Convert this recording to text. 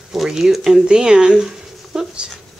for you. And then, whoops.